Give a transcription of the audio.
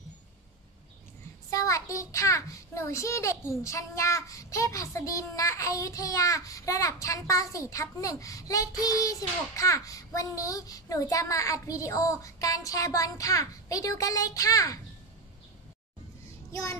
สวัสดีค่ะ หนูชื่อเด็กหญิงชัญญา เทพหัสดินณอยุธยา ระดับชั้นป .4/1 เลขที่ 26 ค่ะ วันนี้หนูจะมาอัดวิดีโอการแชร์บอลค่ะ ไปดูกันเลยค่ะ โยน